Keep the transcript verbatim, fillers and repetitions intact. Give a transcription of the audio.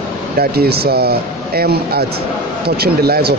that is uh, aimed at touching the lives of.